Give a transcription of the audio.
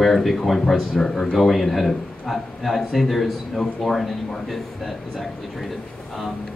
Where Bitcoin prices are going and headed? I'd say there is no floor in any market that is actively traded.